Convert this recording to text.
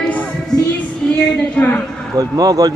Please clear the track. Gold mo, gold.